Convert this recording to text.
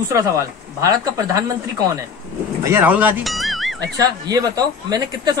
दूसरा सवाल, भारत का प्रधानमंत्री कौन है? भैया राहुल गांधी। अच्छा ये बताओ, मैंने कितने